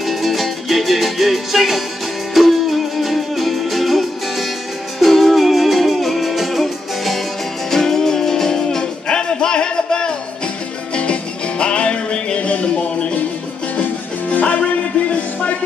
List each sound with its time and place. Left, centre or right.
0.0 s music: centre
7.7 s music: centre; by 12.4 s left
12.4 s music: left
14.3 s music: left